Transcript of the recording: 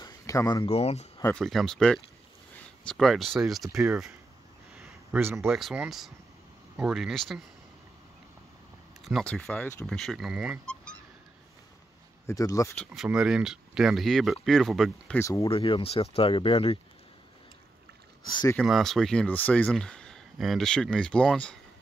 Come in and gone. Hopefully it comes back. It's great to see just a pair of resident black swans already nesting. Not too phased, we've been shooting all morning. They did lift from that end down to here, but beautiful big piece of water here on the South Otago boundary. Second last weekend of the season, and just shooting these blinds.